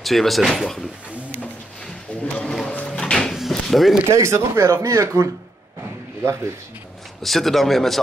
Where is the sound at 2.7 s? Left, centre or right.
Left.